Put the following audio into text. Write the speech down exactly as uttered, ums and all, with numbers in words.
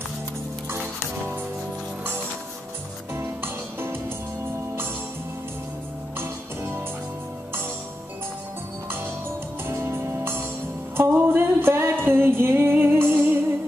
Holding back the years.